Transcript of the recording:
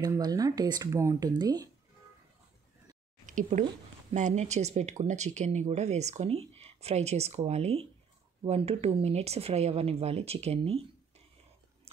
వలన టేస్ట్ బాగుంటుంది. ఇప్పుడు మ్యారినేట్ చేసి పెట్టుకున్న చికెన్ని కూడా వేసుకొని ఫ్రై చేసుకోవాలి. 1 to 2 minutes fry అవ్వనివ్వాలి చికెన్ని.